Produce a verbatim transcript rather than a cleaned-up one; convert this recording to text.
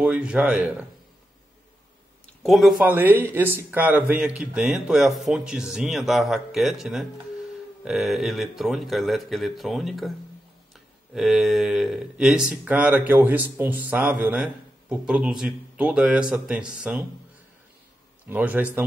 Já era. Como eu falei, esse cara vem aqui dentro, é a fontezinha da raquete, né? É, eletrônica, elétrica eletrônica. É, esse cara que é o responsável, né, por produzir toda essa tensão. Nós já estamos